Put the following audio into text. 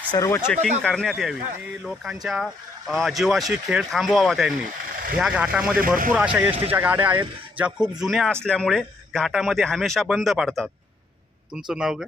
सर्व चेकिंग करण्यात यावी आणि लोकांच्या जीवाशी खेळ थांबवावा त्यांनी. ह्या घाटामध्ये भरपूर अशा एसटीच्या गाड्या आहेत ज्या खूप जुन्या असल्यामुळे घाटामध्ये हमेशा बंद पडतात. तुमचं नाव काय?